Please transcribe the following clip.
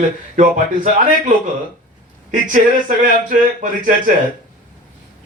किंवा पाटील सर, अनेक लोक, ही चेहरे सगळे आमचे परिचयाचे आहेत.